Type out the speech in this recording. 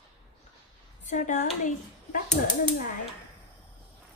Sau đó Ly bắt lửa lên lại.